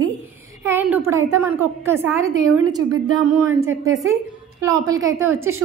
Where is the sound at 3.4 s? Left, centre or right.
Centre.